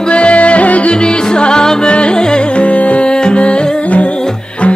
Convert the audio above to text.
Begni za mene.